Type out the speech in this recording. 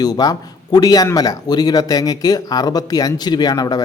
രൂപ. കുടിയാൻമല 1 കിലോ തേങ്ങയ്ക്ക് 65 രൂപയാണ് അവിടെ.